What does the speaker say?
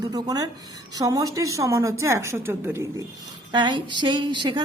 দুটো কোণের সমষ্টির সমান হচ্ছে 114 ডিগ্রি। তাই সেখান।